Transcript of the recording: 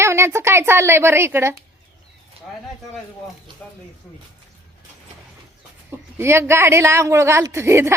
मेवण्याचं काय चाललंय बरं इकडं? काय नाही चालायचं बुवा, आमचं चाललंय सोयी. एक गाडीला आंघोळ घालतोय.